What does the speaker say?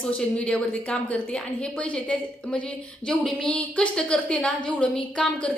Social मीडियावरती काम करते आणि हे पैसे त्या म्हणजे जेवढे मी कष्ट करते ना, जेवढं मी काम करते.